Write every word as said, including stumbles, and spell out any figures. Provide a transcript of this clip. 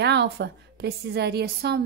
Alfa precisaria somente.